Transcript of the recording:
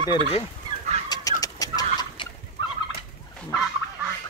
இருக்கு.